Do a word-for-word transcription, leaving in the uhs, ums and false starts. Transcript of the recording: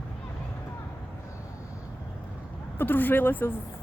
Подружилася з.